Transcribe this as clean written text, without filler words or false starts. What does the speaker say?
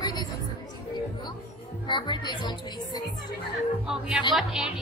Birthday's on 17th April. Her birthday is on 26th July. Oh, we are both Aries.